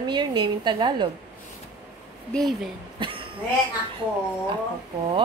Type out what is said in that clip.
Me your name in Tagalog. David. Eh, ako. Ako po.